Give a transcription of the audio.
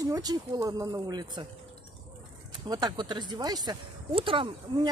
Очень холодно на улице. Вот так вот раздеваешься. Утром у меня